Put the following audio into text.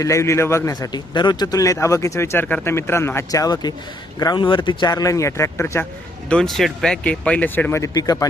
Live लिलाव बघण्यासाठी. दररोजच्या तुलनेत आवकेचा विचार करता मित्रांनो, आजच्या आवके ग्राउंडवरती चार लाईन या ट्रॅक्टरच्या, दोन शेड पॅक आहे. पहिल्या शेडमध्ये पिकअप.